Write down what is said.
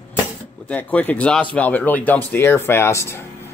With that quick exhaust valve, it really dumps the air fast.